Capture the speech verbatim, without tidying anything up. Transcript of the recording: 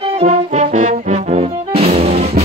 (no speech)